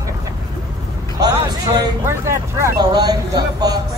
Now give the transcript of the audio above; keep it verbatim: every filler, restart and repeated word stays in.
My name is Trey. Where's that truck? To my right, we got Fox.